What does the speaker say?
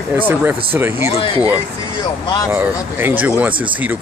It's in reference to the heater core. Angel wants his heater.